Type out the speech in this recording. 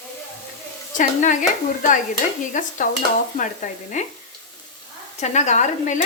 ಚೆನ್ನಾಗೆ ಹುರಿದಾಗಿದೆ. ಈಗ ಸ್ಟವ್ನ ಆಫ್ ಮಾಡ್ತಾ ಇದ್ದೀನಿ. ಚೆನ್ನಾಗಿ ಆರಿದ ಮೇಲೆ.